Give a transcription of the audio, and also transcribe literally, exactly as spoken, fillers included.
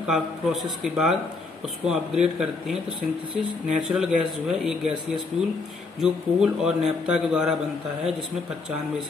का प्रोसेस के बाद उसको अपग्रेड करते हैं। तो synthesis natural gas जो है एक गैसियस फ्यूल जो कोल और नेफ्था के द्वारा बनता है, जिसमें पचानवे।